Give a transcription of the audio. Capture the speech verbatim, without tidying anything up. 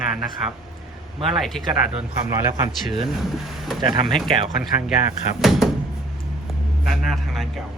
งานนะครับ เมื่อไหร่ที่กระดาษโดนความร้อนและความชื้น จะทำให้แกะค่อนข้างยากครับ ด้านหน้าทางร้านแกะ